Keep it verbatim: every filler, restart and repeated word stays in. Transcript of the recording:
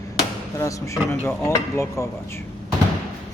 Teraz musimy go odblokować.